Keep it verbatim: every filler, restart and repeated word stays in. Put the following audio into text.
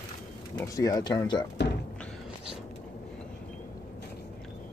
We'll see how it turns out.